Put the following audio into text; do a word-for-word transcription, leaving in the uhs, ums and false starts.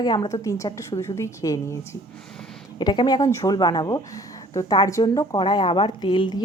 আমরা তো তিন চারটে শুধু শুধুই খেয়ে নিয়েছি। এটাকে আমি এখন ঝোল বানাবো, তো তার জন্য কড়ায় আবার তেল দিয়ে।